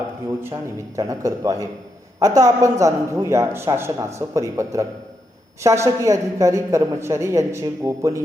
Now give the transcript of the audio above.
व्हिडिओच्या निमित्तानं करतो आहे. आता आपण जाणून घेऊया शासनाचं परिपत्रक. शासकीय अधिकारी कर्मचारी यांचे गोपनीय.